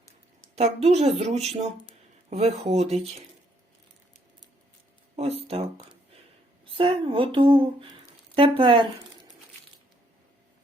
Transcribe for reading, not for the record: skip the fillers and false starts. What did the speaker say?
Так дуже зручно виходить. Ось так. Все готово. Тепер.